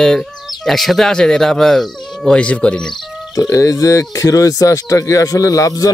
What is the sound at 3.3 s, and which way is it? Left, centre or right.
Speech, left.